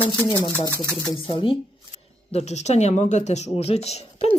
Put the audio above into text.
Momencie nie mam bardzo grubej soli. Do czyszczenia mogę też użyć pędzla.